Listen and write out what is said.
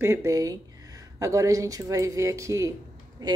Bem. Agora a gente vai ver aqui.